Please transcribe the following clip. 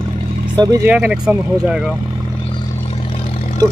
सभी जगह कनेक्शन हो जाएगा। तो।